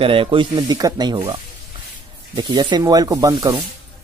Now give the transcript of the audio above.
रहेगा, कोई इसमें दिक्कत नहीं होगा। देखिए जैसे मोबाइल को बंद करूं।